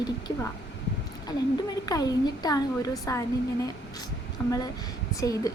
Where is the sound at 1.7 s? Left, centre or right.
Centre.